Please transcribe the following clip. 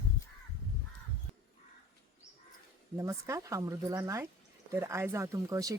नमस्कार, हांव मृदुला नायक. तर आयज हांव तुमकां अशी.